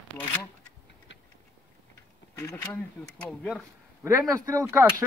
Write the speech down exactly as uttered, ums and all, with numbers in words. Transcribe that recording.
Флажок. Предохранитель ствол вверх. Время стрелка.